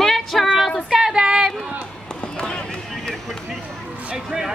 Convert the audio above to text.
Yeah, Charles, let's go, babe. Make sure you get a quick peek. Hey, Trey.